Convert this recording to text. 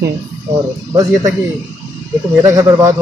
और बस ये था कि देखो मेरा घर बर्बाद।